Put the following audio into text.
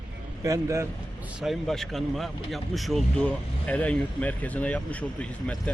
Ben de Sayın Başkanıma yapmış olduğu Erenyurt Merkezi'ne yapmış olduğu hizmetten